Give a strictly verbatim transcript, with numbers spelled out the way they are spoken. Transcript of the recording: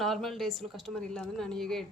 Normal ಡೇಸಲ್ಲೂ customer ಇಲ್ಲ ಅಂದರೆ ನಾನು ಹೀಗೆ.